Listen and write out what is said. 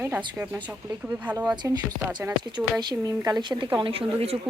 আজকে আপনারা সকলেই খুবই ভালো আছেন, সুস্থ আছেন। আজকে চলে আসি মিম কালেকশন থেকে অনেক সুন্দর কিছু।